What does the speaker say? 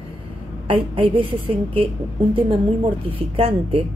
Hay veces en que un tema muy mortificante.